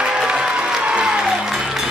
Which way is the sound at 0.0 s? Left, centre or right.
Centre.